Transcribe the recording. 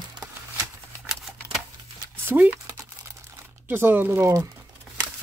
Sweet. Just a little.